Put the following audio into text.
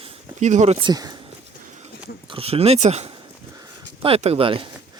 Підгородці, Крушельниця та й так далі.